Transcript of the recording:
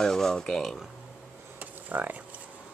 World game. Alright.